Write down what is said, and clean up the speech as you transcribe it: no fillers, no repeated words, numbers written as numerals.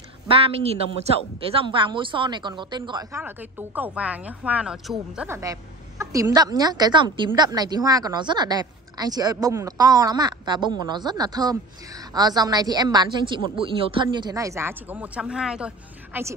30.000 đồng một chậu. Cái dòng vàng môi son này còn có tên gọi khác là cây tú cầu vàng nhá. Hoa nó chùm rất là đẹp. Tím đậm nhá, cái dòng tím đậm này thì hoa của nó rất là đẹp. Anh chị ơi, bông nó to lắm ạ, và bông của nó rất là thơm. Dòng này thì em bán cho anh chị một bụi nhiều thân như thế này giá chỉ có 120 thôi. Anh chị.